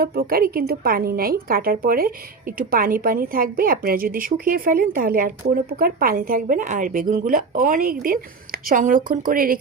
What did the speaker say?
প্রকারই কিন্তু পানি নাই। কাটার পরে একটু পানি পানি থাকবে। আপনারা যদি শুকিয়ে ফেলেন তাহলে আর কোনো প্রকার পানি থাকবে না। আর বেগুনগুলো অনেক দিন সংরক্ষণ করে রেখে।